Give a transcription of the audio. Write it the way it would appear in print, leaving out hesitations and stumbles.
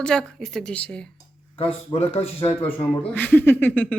Olacak istediği şeyi. Burada kaç işaret var şu an burada?